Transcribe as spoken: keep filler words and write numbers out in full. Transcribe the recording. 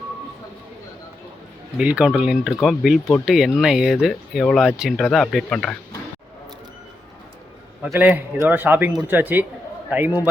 Bill கவுண்டரில் நின்றுருக்கோம். Bill போட்டு என்ன ஏது எவ்வளோ ஆச்சுன்றதை அப்டேட் பண்ணுறேன். மக்களே, இதோட ஷாப்பிங் முடிச்சாச்சு. டைமும்.